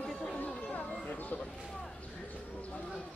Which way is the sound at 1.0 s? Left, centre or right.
Left.